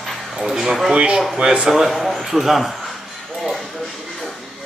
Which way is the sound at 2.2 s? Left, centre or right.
Centre.